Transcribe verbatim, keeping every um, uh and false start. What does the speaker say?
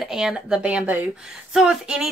And the bamboo. So if any